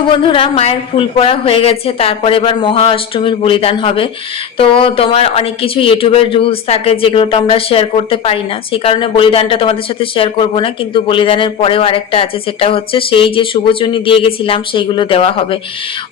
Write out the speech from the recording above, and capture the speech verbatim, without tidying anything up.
বন্ধুরা, মায়ের ফুল পড়া হয়ে গেছে, তারপরে এবার মহা অষ্টমীর বলিদান হবে। তো তোমার অনেক কিছু ইউটিউবের রুলস থাকে যেগুলো তো আমরা শেয়ার করতে পারি না, সেই কারণে বলিদানটা তোমাদের সাথে শেয়ার করব না। কিন্তু বলিদানের পরেও আরেকটা আছে, সেটা হচ্ছে সেই যে শুভচুনি দিয়ে গেছিলাম সেইগুলো দেওয়া হবে।